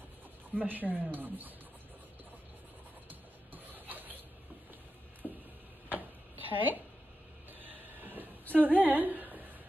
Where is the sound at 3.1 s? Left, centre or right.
Right.